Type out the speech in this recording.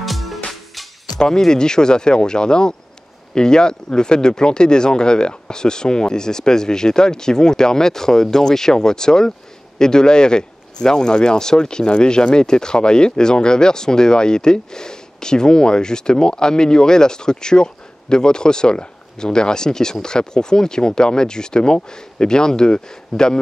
Parmi les 10 choses à faire au jardin, il y a le fait de planter des engrais verts. Ce sont des espèces végétales qui vont permettre d'enrichir votre sol et de l'aérer. Là, on avait un sol qui n'avait jamais été travaillé. Les engrais verts sont des variétés qui vont justement améliorer la structure de votre sol. Ils ont des racines qui sont très profondes, qui vont permettre justement, eh bien,